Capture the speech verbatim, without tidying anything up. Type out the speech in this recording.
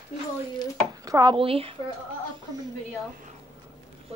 We will use Probably. for an upcoming video.